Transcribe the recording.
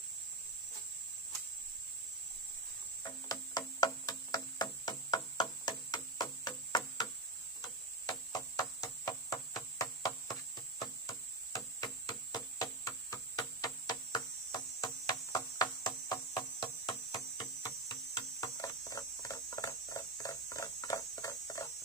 (no speech)